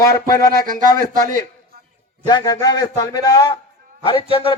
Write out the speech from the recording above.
पवार पैलवान आहे गंगावेस तालीम, ज्या गंगावेस तालमीला हरिश्चंद्र.